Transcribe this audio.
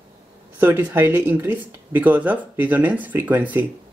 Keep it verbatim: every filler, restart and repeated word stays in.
So it is highly increased because of resonance frequency.